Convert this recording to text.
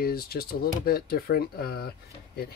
Is just a little bit different. It